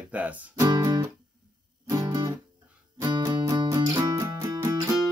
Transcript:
Like this.